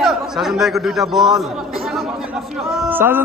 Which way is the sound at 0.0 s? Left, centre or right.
Centre.